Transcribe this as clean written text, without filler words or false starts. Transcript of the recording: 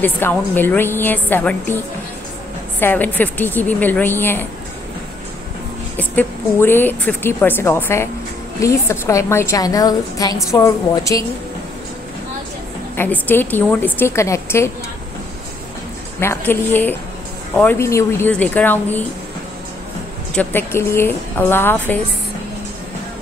Discount मिल रही हैं, 70, 750 की भी मिल रही हैं। इस पर पूरे 50% ऑफ है। Please subscribe my channel. Thanks for watching and stay tuned, stay connected. मैं आपके लिए और भी न्यू वीडियोस लेकर आऊँगी। जब तक के लिए अल्लाह हाफिज़।